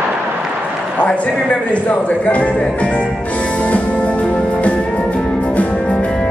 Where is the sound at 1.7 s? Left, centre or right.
Left.